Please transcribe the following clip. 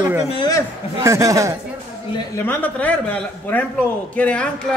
Que me ves. Le manda a traer, ¿verdad? Por ejemplo, quiere ancla.